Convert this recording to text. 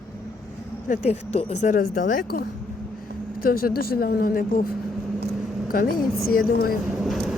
Для тих, хто зараз далеко, хто вже дуже давно не був в Калинівці, я думаю,